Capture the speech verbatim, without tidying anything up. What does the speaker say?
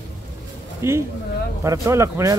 Y para toda la comunidad.